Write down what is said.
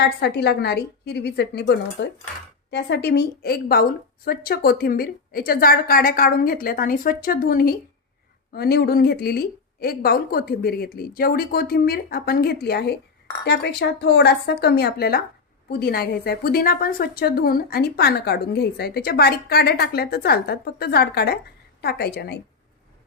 चाटसाठी लागणारी हिरवी चटणी बनवतोय. त्यासाठी मी एक बाऊल स्वच्छ कोथिंबीर, याच्या जाड काड्या काढून घेतल्यात आणि स्वच्छ धुवून ही निवडून घेतलेली एक बाऊल कोथिंबीर घेतली. जेवढी कोथिंबीर आपण घेतली आहे त्यापेक्षा थोडासा कमी आपल्याला पुदिना घ्यायचा आहे. पुदिना पण स्वच्छ धुवून आणि पानं काढून घ्यायचं आहे. त्याच्या बारीक काड्या टाकल्या तर चालतात, फक्त जाड काड्या टाकायच्या नाहीत.